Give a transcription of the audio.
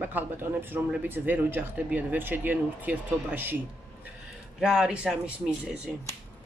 ქალბატონებს, რომლებიც ვერ ოჯახდებიან, ვერ შედიან ურთიერთობაში. რა არის ამის მიზეზი?